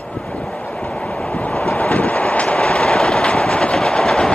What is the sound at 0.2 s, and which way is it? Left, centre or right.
Vehicle, centre.